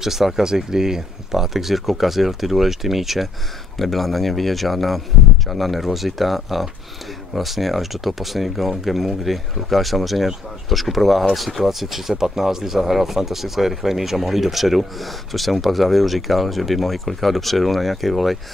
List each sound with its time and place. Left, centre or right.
0.0 s speech: centre